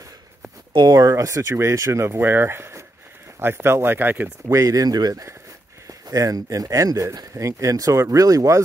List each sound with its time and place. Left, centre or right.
0.7 s speech: right
1.1 s speech: right
4.5 s speech: right